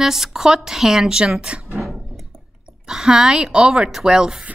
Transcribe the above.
Minus cotangent pi over 12.